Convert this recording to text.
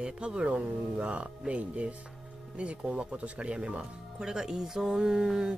パブロンがメインです。メジコンは今年からやめます。これが依存。